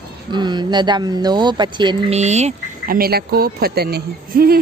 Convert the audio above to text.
Na damnu Pathien mi, a mi la ko phawt a nih.